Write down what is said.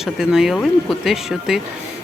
На ялинку те, що ти.